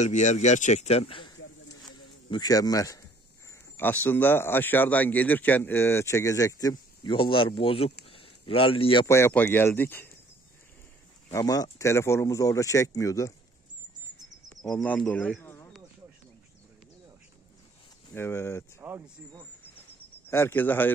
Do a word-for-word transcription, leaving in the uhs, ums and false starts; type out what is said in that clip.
Bir yer gerçekten mükemmel. Aslında aşağıdan gelirken e, çekecektim. Yollar bozuk. Ralli yapa yapa geldik. Ama telefonumuz orada çekmiyordu. Ondan dolayı. Evet. Herkese hayırlı.